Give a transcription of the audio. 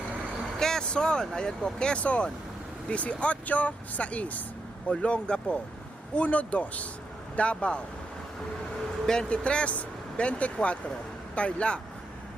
Quezon, ayan po, Quezon, 18-6. Olongapo, 1-2. Davao, 23-24. Tarlac,